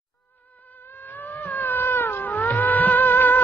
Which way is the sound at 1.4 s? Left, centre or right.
Left.